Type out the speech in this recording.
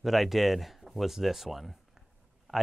that I did was this one. I